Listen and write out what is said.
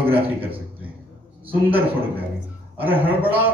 Photography कर सकते हैं, सुंदर फोटोग्राफी। और हड़बड़ाओ।